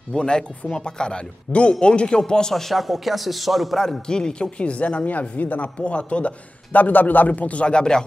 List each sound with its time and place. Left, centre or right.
0.1 s speech: centre
2.5 s speech: centre
4.1 s a man's voice: left
5.8 s speech: left
6.7 s a man's voice: left